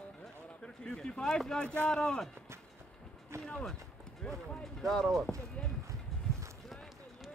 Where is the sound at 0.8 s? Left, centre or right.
Centre.